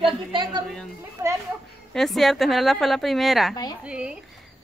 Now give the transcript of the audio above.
Yo aquí tengo mi premio. Es cierto, Esmeralda fue la primera. Sí.